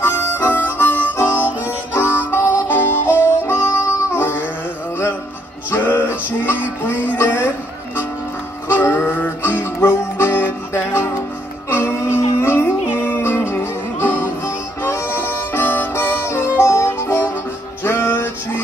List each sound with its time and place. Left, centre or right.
0.0 s harmonica: left
5.7 s music: left
14.8 s harmonica: left
17.8 s music: left